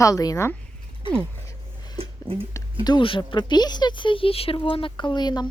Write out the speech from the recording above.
Калина. Ну, дуже пропізня це є червона калина.